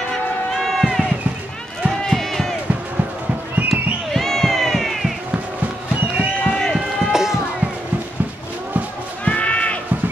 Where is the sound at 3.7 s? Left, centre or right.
Centre.